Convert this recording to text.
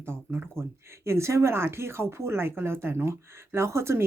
ตอบเนาะทุกคน อย่างเช่นเวลาที่เขาพูดอะไรก็แล้วแต่เนาะแล้วเขาจะมี